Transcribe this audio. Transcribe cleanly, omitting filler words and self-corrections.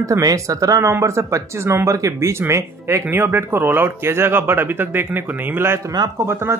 में 17 नवंबर से 25 नवंबर के बीच में एक न्यू अपडेट को रोल आउट किया जाएगा, बट अभी तक देखने को नहीं मिला है। तो मैं आपको बताना